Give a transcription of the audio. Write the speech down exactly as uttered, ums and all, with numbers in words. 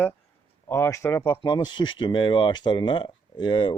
Ağaçlara bakmamız suçtu, meyve ağaçlarına. E,